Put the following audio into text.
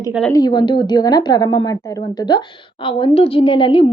ಈ ಒಂದು ಉದ್ಯೋಗನ ಪ್ರಾರಂಭ ಮಾಡ್ತಾ ಇರುವಂಥದ್ದು. ಆ ಒಂದು ಜಿಲ್ಲೆಯಲ್ಲಿ.